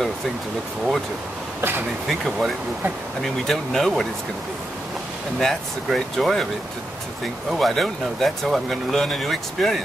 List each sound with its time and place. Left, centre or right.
1.6 s speech: right
2.0 s speech: centre
5.4 s speech: centre
7.5 s speech: centre